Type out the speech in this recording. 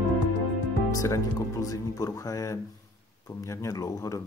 Sedantně kompulzivní porucha je poměrně dlouhodobě.